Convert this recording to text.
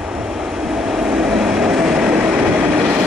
(no speech)